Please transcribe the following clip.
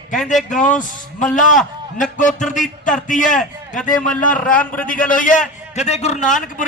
کہندے گاؤں ملا نکودر دی دھرتی ہے۔ کدے ملا رام پور دی گل ہوئی ہے، کدے گرو نانک پور۔